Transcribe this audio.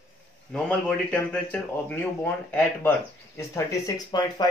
Normal body temperature of newborn at birth is 36.5।